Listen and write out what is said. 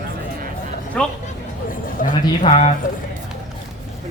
ชก 1 นาทีผ่าน